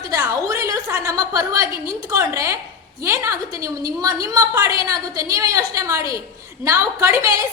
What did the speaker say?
ಅವರೆಲ್ಲರೂ ಸಹ ನಮ್ಮ ಪರವಾಗಿ ನಿಂತ್ಕೊಂಡ್ರೆ ಏನಾಗುತ್ತೆ? ನೀವು ನಿಮ್ಮ ನಿಮ್ಮ ಪಾಡು ಏನಾಗುತ್ತೆ? ನೀವೇ ಯೋಚನೆ ಮಾಡಿ. ನಾವು ಕಡಿಮೆ.